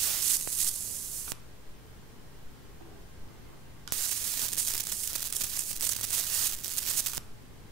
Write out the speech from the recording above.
(no speech)